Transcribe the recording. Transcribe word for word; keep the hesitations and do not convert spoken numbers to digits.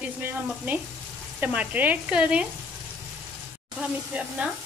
इसमें हम अपने टमाटर ऐड कर रहे हैं। अब हम इसमें अपना।